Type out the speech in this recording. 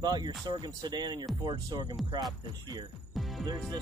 About your sorghum Sudan and your forage sorghum crop this year. There's this